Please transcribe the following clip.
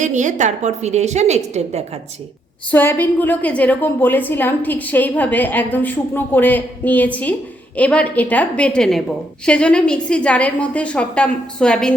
নিয়ে তারপর ফিরে এসে নেক্সট স্টেপ দেখাচ্ছি। সয়াবিনগুলোকে যেরকম বলেছিলাম ঠিক সেইভাবে একদম শুকনো করে নিয়েছি। এবার এটা বেটে নেব। সেজন্য মিক্সি জারের মধ্যে সবটা সয়াবিন।